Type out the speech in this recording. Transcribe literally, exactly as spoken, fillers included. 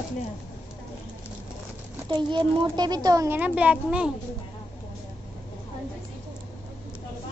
तो ये मोटे भी तो होंगे ना ब्लैक में।